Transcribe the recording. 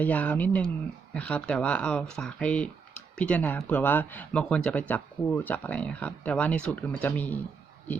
ยาวนิดนึงนะครับ แต่ว่าเอาฝากให้พิจารณาเผื่อว่าบางคนจะไปจับคู่จับอะไรนะครับ แต่ว่าในสูตรอื่นมันจะมีอีก